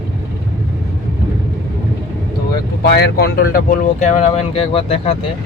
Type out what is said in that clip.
তো একটু পায়ের কন্ট্রোলটা বলবো ক্যামেরাম্যানকে একবার দেখাতে।